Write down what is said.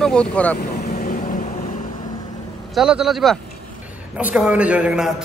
ବହୁତ ଖରାପ ନୁହଁ। ଚାଲ ଚାଲ ଯିବା। ନମସ୍କାର ଭାଇମାନେ, ଜୟ ଜଗନ୍ନାଥ।